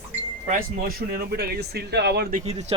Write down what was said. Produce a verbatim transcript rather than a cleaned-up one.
Price নয়শো নিরানব্বই টাকা। এই যে সিলটা আবার দেখিয়ে দিচ্ছি।